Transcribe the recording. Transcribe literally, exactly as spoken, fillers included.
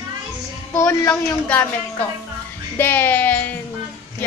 Phone lang yung gamit ko. Then,